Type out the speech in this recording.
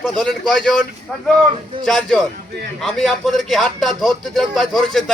ধরলেন কয়জন? চারজন। আমি আপনাদেরকে হাতটা ধরতে দিলাম, তাই ধরেছেন।